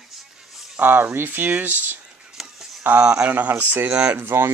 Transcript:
Refused. I don't know how to say that. Volume.